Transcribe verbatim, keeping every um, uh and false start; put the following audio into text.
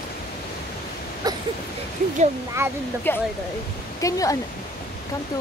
You're mad in the photo. Can you ano, come to